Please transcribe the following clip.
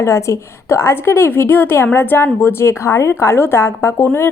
ভালো আছি। তো আজকের এই ভিডিওতে আমরা জানবো যে ঘাড়ের কালো দাগ বা কনুইয়ের।